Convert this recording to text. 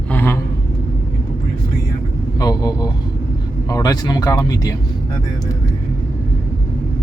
ഇപ്പൊ പുള്ളി ഫ്രീ ആണ്. ഓ ഓ ഓ അവിടെ വെച്ച് നമുക്ക് ആളെ മീറ്റ് ചെയ്യാം. അതെ.